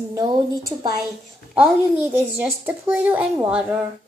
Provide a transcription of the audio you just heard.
No need to buy. All you need is just the Playdoh and water.